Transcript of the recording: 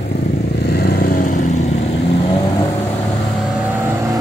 (no speech)